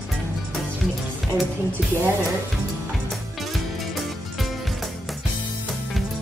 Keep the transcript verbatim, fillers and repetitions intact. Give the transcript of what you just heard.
Let's mix everything together.